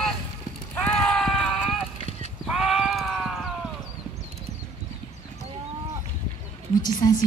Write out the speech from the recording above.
無知三。